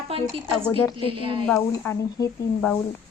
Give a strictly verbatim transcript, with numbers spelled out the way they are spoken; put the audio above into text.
हे अगोदरचे तीन बाऊल आणि हे तीन बाऊल.